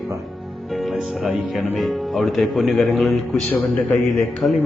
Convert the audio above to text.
ഞങ്ങളെ സഹായിക്കണമേ. അവിടുത്തെ പൊന്നുകരങ്ങളിൽ കുശവന്റെ കയ്യിലെ കളി.